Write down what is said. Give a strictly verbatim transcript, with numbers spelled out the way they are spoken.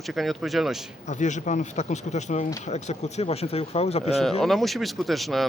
Uciekanie odpowiedzialności. A wierzy pan w taką skuteczną egzekucję właśnie tej uchwały, zapisów jej? Ona musi być skuteczna.